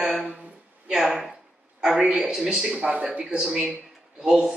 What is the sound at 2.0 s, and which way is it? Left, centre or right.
Speech, right.